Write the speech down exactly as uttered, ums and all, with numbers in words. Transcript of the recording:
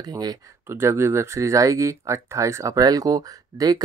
सकेंगे। तो जब ये वेब सीरीज़ आएगी अट्ठाईस अप्रैल को, देख।